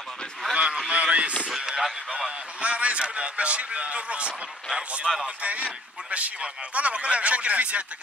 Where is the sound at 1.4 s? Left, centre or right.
Centre.